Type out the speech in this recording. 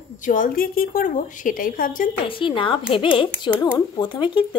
জল দিয়ে কি করব সেটাই ভাবছেন তো? বেশি না ভেবে চলুন প্রথমে কিন্তু